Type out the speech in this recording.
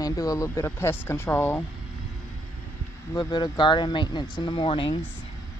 And do a little bit of pest control, a little bit of garden maintenance in the mornings.